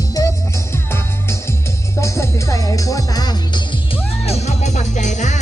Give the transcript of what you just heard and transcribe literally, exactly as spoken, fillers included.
ปึ๊บปัก ต้องเพิ่นสิใส่ไอโฟนนะ ไอ้เขาบ่มั่นใจนะ